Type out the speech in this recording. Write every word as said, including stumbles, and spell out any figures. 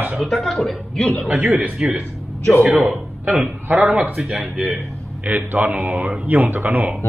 豚かこれ。牛だろ。あ、牛です、牛です。じゃあですけど、多分ハラルマークついてないんで、えーっと、あの、イオンとかの。